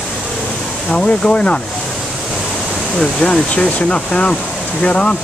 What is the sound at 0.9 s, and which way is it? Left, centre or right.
Speech, left.